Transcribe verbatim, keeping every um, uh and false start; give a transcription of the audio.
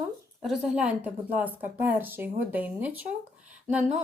Розгляньте, будь ласка, перший годинничок. На